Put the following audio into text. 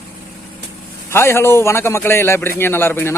Hi hello வணக்கம் மக்களே, எல்லாம் எப்படி இருக்கீங்க? நல்லா இருப்பீங்க.